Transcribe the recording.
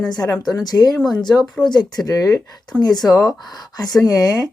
사람 또는 제일 먼저 프로젝트를 통해서 화성에